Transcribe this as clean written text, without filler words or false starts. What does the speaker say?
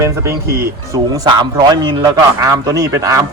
เป็นสปริงถี่สูง 300 มิลแล้วก็ arm ตัวนี้เป็น arm